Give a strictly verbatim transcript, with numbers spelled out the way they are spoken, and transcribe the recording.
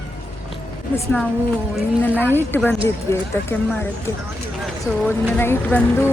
Plus ನಾವು ನಿನ್ನೆ night ಬಂದಿದ್ವಿ ಆಯಿತಾ ಕೆಮ್ಮಾರಕ್ಕೆ. ಸೊ ನಿನ್ನೆ ನೈಟ್ ಬಂದು.